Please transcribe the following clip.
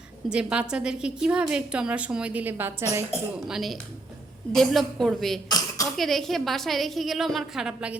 যে বাচ্চাদেরকে কিভাবে একটু আমরা সময় দিলে বাচ্চারা একটু মানে ডেভেলপ করবে। ওকে রেখে বাসায় রেখে গেলেও আমার খারাপ লাগে।